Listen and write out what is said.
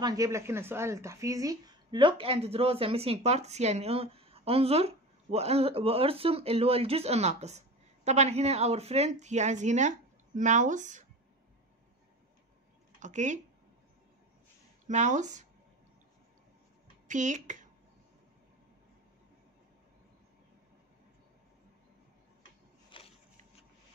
طبعا جايب لك هنا سؤال تحفيزي، look and draw the missing parts، يعني انظر وارسم اللي هو الجزء الناقص. طبعا هنا our friend he has هنا mouse، okay، mouse، beak.